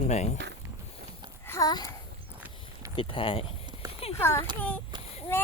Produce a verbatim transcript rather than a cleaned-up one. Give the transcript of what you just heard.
ไหม ขอ ปิดท้าย ขอให้แม่